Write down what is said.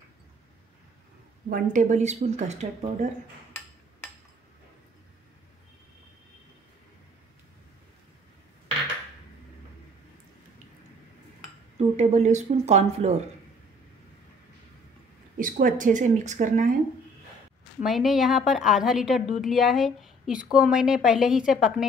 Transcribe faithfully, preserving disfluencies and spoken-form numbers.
One tablespoon custard powder, two tablespoon cornflour. इसको अच्छे से मिक्स करना है। मैंने यहाँ पर आधा लीटर दूध लिया है। इसको मैंने पहले ही से पकने।